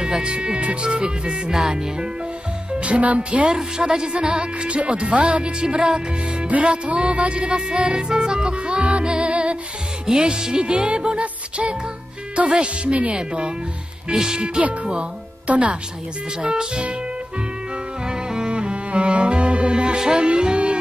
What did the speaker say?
Uczuć twych wyznanie. Czy mam pierwsza dać znak, czy odwagi ci brak, by ratować dwa serca zakochane? Jeśli niebo nas czeka, to weźmy niebo, jeśli piekło, to nasza jest rzecz. Kogo nasza miłość?